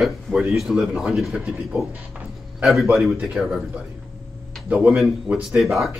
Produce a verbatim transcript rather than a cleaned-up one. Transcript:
Where they used to live in one hundred fifty people, everybody would take care of everybody. The women would stay back.